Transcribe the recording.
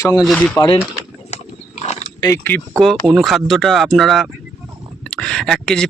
সঙ্গে যদি পারেন এই ক্রিভকো অনুখাদ্যটা আপনারা 1 কেজি।